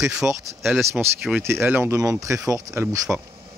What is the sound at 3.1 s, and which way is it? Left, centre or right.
Speech, right.